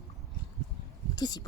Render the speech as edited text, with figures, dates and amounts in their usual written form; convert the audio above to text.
คือสิ